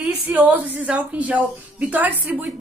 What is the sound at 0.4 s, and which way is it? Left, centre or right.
A woman's voice, right.